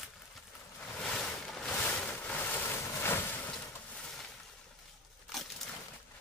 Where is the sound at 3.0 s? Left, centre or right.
Left.